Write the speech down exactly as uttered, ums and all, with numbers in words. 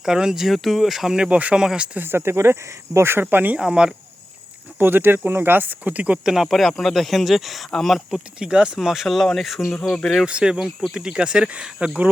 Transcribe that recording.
কারণ যেহেতু সামনে বর্ষা মাস আসতেছে, যাতে করে বর্ষার পানি আমার প্রজেক্টের কোনো গাছ ক্ষতি করতে না পারে। আপনারা দেখেন যে আমার প্রতিটি গাছ মাশাআল্লাহ অনেক সুন্দরভাবে বেড়ে উঠছে এবং প্রতিটি গাছের গ্রো।